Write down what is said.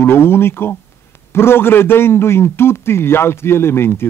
Unico, progredendo in tutti gli altri elementi.